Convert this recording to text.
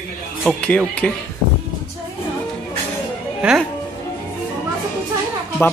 Okay okay, हैं?